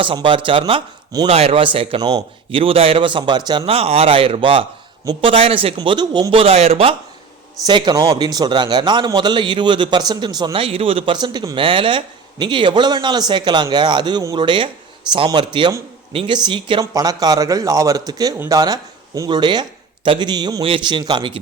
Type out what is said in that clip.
சம்பாரிச்சார்னா 3000 ரூபா சேர்க்கணும். 20,000 ரூபாய் சம்பாரிச்சார்னா 6000 ரூபாய், 30,000 சேர்க்கும்போது 9,000 ரூபாய் சேர்க்கணும் அப்படின்னு சொல்கிறாங்க. நான் முதல்ல 20%ன்னு சொன்னேன். 20%க்கு மேலே நீங்கள் எவ்வளோ வேணாலும் சேர்க்கலாங்க. அது உங்களுடைய சாமர்த்தியம். நீங்கள் சீக்கிரம் பணக்காரர்கள் ஆவறத்துக்கு உண்டான உங்களுடைய தகுதியும் முயற்சியும் காமிக்குது.